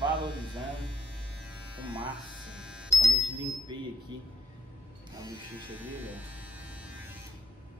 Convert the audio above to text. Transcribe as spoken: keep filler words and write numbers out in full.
Valorizando o máximo. Somente limpei aqui a bochecha dele, ó.